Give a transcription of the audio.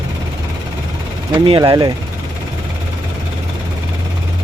ไม่มีอะไรเลย